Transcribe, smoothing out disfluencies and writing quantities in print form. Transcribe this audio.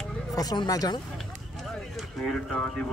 First round മാച്ചാണ്.